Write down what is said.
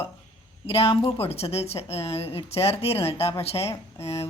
ഗ്രാമ്പു പൊടിച്ചത് ചേർത്തിരുന്നു കേട്ടോ. പക്ഷേ.